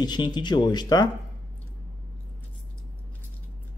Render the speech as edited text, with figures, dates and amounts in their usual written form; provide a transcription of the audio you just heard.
Aqui de hoje, tá?